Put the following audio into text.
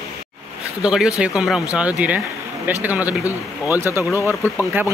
तो दगड़ियों सही कमरा हम साथ धीरे बेस्ट कमरा तो बिल्कुल हॉल सा तगड़ो और फुल पंखा।